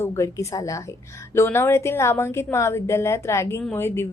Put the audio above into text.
उघडकीस आलं आहे. लोणावळ्यातील नामांकित महाविद्यालयात रॅगिंगमुळे.